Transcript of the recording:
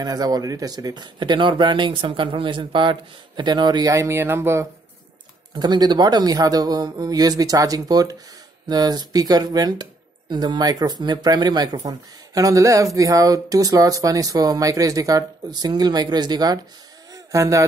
As I've already tested it. The Tennor branding, some confirmation part, the Tennor IMEI number. And coming to the bottom, we have the USB charging port, the speaker vent, the primary microphone. And on the left, we have two slots. One is for micro SD card, single micro SD card, and the